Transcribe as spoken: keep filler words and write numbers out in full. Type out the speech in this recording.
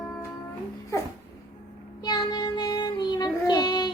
연우는 이렇게.